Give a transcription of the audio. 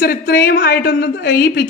ഇത്രയും ആയിട്ടൊന്ന് ഈ.